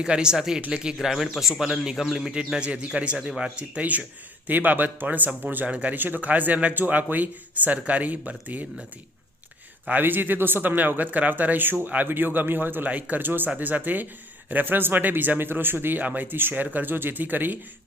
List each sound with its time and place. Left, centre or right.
0.0 s speech: centre
9.9 s speech: right